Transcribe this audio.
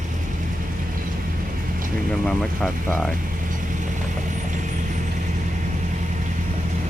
วิ่งกันมาไม่ขาดสาย